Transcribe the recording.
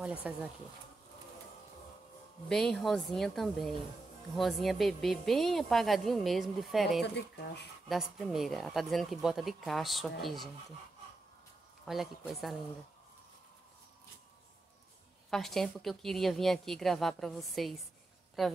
Olha essas aqui. Bem rosinha também. Rosinha bebê, bem apagadinho mesmo, diferente Bota de cacho. Das primeiras. Ela tá dizendo que bota de cacho aqui, gente. Olha que coisa linda. Faz tempo que eu queria vir aqui gravar pra vocês. Pra